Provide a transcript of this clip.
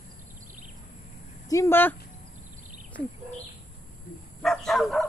Simba.